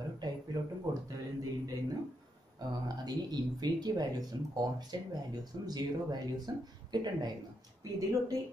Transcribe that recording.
ടൈപ്പിലോട്ടും കൊടുത്താൽ എന്ത് ചെയ്യുന്നുണ്ടായിരുന്നു? അതിന് ഇൻഫിനിറ്റി വാല്യൂസും കോൺസ്റ്റൻറ്റ് വാല്യൂസും സീറോ വാല്യൂസും കിട്ടുന്നുണ്ടായിരുന്നു. അപ്പോൾ ഇതിലോട്ട്.